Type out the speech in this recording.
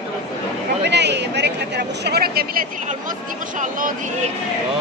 ربنا يبارك لك يا رب. والشعوره الجميلة دي، الالماس دي ما شاء الله، دي إيه؟